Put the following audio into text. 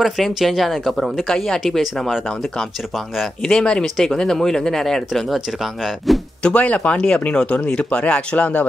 அப்புறம் frame change ஆனதுக்கப்புறம் வந்து கையாட்டி பேசுற மாதிரி தான் வந்து காமிச்சிருப்பாங்க. இதே மாதிரி மிஸ்டேக் வந்து இந்த மூவில வந்து நிறைய இடத்துல வந்து வச்சிருக்காங்க. துபாயில பாண்டி அப்படின்னு ஒருத்தர் வந்து இருப்பாரு. ஆக்சுவலா வந்து அவர்